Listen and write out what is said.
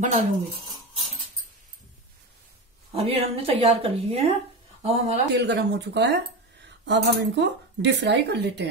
बना लूंगी। अब ये हमने तैयार कर लिए हैं। अब हमारा तेल गर्म हो चुका है। अब हम इनको डीप फ्राई कर लेते हैं।